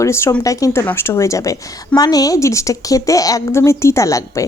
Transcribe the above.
পরিশ্রমটা কিন্তু নষ্ট হয়ে যাবে, মানে জিনিসটা খেতে একদমই তিতা লাগবে।